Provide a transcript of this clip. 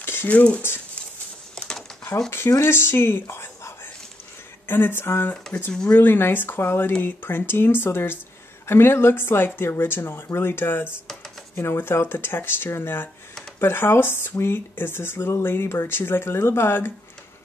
Cute. How cute is she? Oh, I love it. And it's really nice quality printing. So there's, I mean, it looks like the original. It really does, you know, without the texture and that. But how sweet is this little ladybird? She's like a little bug.